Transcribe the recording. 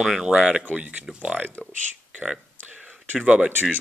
And radical, you can divide those, okay? 2 divided by 2 is